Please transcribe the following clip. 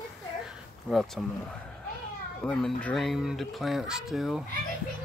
Got some lemon dream to plant still.